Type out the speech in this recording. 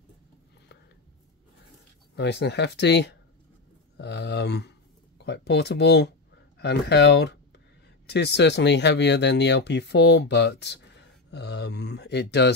Nice and hefty, quite portable, handheld. It is certainly heavier than the LP4, but it does